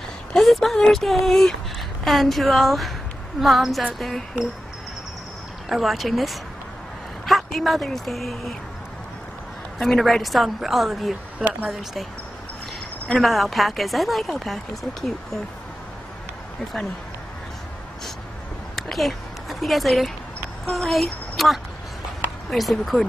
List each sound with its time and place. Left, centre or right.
0.3 s a woman's voice: centre
5.7 s a woman's voice: centre
9.8 s a woman's voice: centre
11.3 s speech: right
13.1 s a woman's voice: centre
18.8 s a sound: centre
20.7 s a woman's voice: centre